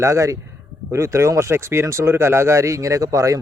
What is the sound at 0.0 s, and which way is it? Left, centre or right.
Speech, right.